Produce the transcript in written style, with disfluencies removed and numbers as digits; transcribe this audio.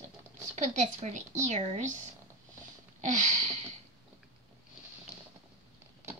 Let's put this for the ears.